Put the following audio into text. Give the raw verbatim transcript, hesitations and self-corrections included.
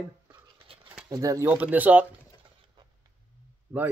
And then you open this up. Now